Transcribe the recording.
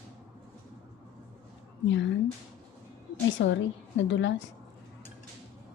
Yan. Ay, sorry. Nadulas.